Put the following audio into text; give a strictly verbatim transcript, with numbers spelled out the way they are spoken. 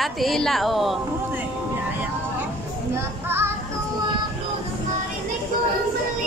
Ate Ila, oh. Natatawa ko nang marinig ko ang.